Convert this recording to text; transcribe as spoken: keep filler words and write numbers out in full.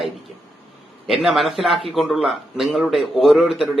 എന്നെ മനസ്സിലാക്കിക്കൊണ്ടുള്ള നിങ്ങളുടെ ഓരോരുത്തരുടെയും.